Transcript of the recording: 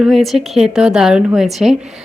হয়েছে, খেতেও দারুণ হয়েছে।